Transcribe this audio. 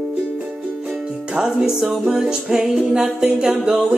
You caused me so much pain, I think I'm going.